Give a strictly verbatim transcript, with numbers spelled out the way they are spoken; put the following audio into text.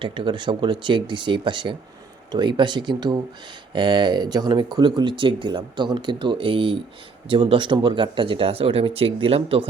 একটা করে সবগুলো চেক দিছি এই পাশে। তো এই পাশে কিন্তু যখন আমি খুলে খুলে চেক দিলাম তখন কিন্তু এই যেমন দশ নম্বর গার্ডটা যেটা আছে ওটা আমি চেক দিলাম, তো।